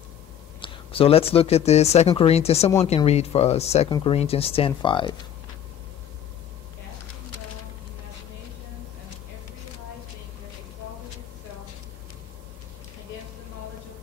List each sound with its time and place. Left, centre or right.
0.6 s speech: centre